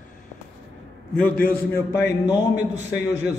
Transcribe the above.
Meu Deus e meu Pai, em nome do Senhor Jesus.